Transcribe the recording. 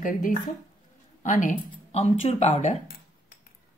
કરી દઈશું અને અમચૂર પાવડર.